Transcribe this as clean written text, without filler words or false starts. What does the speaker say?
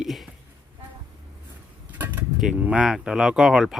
เก่งมากเดี๋ยวเราก็